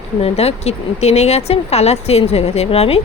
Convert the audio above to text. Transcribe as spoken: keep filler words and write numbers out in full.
মানে দেখো টেনে গেছে, কালার চেঞ্জ হয়ে গেছে। এবার আমি।